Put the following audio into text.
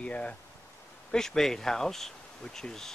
Fishbait house, which is